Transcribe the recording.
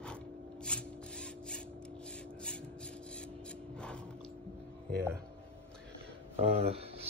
Yeah.